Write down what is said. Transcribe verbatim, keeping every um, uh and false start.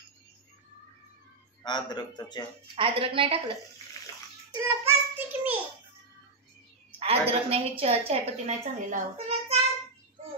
अद्रकचा चहा. अद्रक नाही टाकलं. तुला पाजते की मी. अद्रक नाही, चहा चायपत्ती नाही चांगली लावत. तुला.